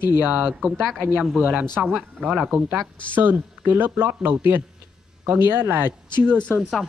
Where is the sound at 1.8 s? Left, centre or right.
Centre.